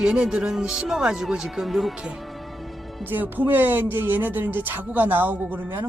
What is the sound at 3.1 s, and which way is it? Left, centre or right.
Speech, right.